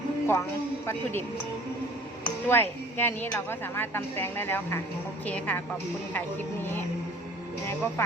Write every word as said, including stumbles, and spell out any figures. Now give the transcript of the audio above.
ของวัตถุดิบ ด้วยแค่นี้เราก็สามารถตำแตงได้แล้วค่ะ โอเคค่ะ ขอบคุณค่ะคลิปนี้ ยังไงก็ฝาก